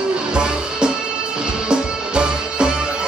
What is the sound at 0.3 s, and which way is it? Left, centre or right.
Music, centre.